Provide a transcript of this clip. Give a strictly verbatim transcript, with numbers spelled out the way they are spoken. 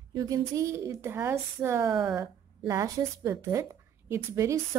You can see it has uh, lashes with it. It's very soft.